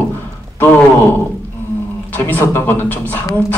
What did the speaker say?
또 재밌었던 거는 좀 상투.